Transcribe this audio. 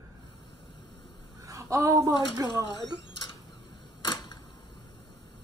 Oh my God.